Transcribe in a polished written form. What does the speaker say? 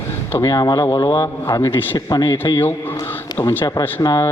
तुम्ही आम्हाला बोलवा, आम्ही निश्चितपणे इथे येऊ. तुमच्या प्रश्न.